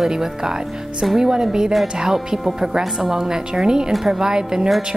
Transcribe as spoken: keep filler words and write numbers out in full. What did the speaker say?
With God. So we want to be there to help people progress along that journey and provide the nurturing.